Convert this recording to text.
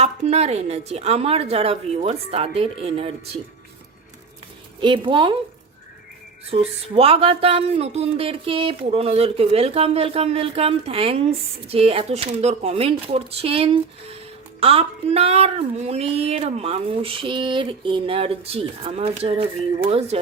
আপনার এনার্জি, আমার যারা ভিউয়ার্স তাদের এনার্জি। এবং সুস্বাগতম নতুনদেরকে, পুরনোদেরকে welcome, welcome, welcome. Thanks যে এত সুন্দর কমেন্ট করছেন। আপনার মনের মানুষের এনার্জি, আমার যারা ভিউয়ার্স।